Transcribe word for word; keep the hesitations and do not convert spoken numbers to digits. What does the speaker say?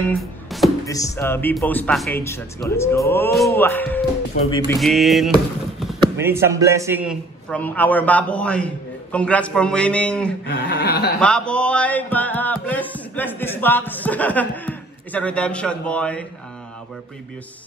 This uh, B-Post package. Let's go, let's go. Before we begin, we need some blessing from our Baboy. Congrats for winning. Baboy, uh, bless, bless this box. It's a redemption, boy. Uh, our previous.